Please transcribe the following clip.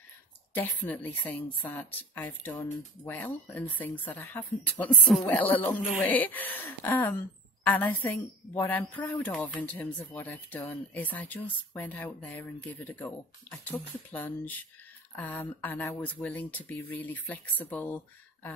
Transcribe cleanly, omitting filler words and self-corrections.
Definitely things that I've done well and things that I haven't done so well along the way. And I think what I'm proud of in terms of what I've done is I just went out there and gave it a go. I took the plunge, and I was willing to be really flexible.